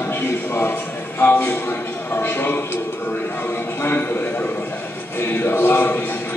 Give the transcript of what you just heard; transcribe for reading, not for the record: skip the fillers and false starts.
About how we want our growth to occur and how we plan for that growth. And a lot of these.